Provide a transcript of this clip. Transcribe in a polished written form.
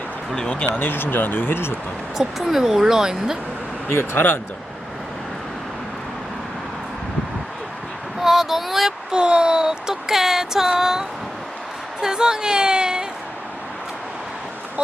원래 여긴 안 해주신 줄 알았는데 여기 해주셨다. 거품이 막 올라와 있는데? 이게 가라앉아. 아, 너무 예뻐. 어떡해, 참. 세상에.